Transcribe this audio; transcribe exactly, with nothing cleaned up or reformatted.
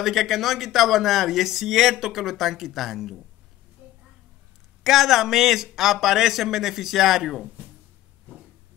De que, que no han quitado a nadie, es cierto que lo están quitando. Cada mes aparecen beneficiarios.